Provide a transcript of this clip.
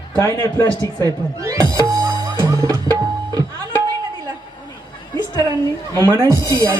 काय नाही, प्लास्टिकचं आहे पण. आणून नाही ना दिला मिस्टरांनी. मग म्हणायची की.